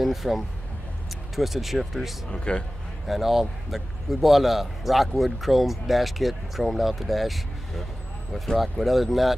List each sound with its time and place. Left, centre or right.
0.0 s a man's voice: centre
2.3 s a man's voice: left
3.1 s a man's voice: centre